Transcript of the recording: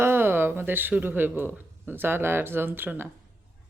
আমাদের শুরু হইব জ্বালার যন্ত্রণা।